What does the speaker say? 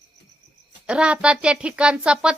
राहतात त्या ठिकाणचा पत्ता.